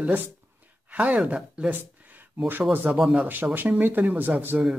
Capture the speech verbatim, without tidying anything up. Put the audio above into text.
List higher list ما شما زبان نداشته باشیم، می‌تونیم از افزونه.